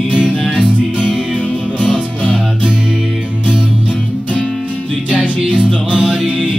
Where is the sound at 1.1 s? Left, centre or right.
Centre.